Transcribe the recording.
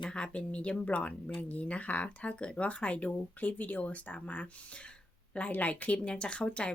นะคะ เป็น medium blonde อย่างนี้นะคะ ถ้าเกิดว่าใครดูคลิปวิดีโอสตาร์มา หลาย ๆ คลิปเนี่ยจะเข้าใจ